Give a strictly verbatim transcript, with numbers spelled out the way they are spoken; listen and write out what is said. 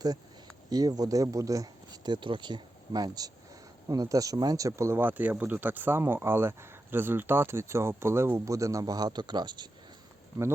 І води буде йти трохи менше. Ну, не те, що менше, поливати я буду так само, але результат від цього поливу буде набагато кращий.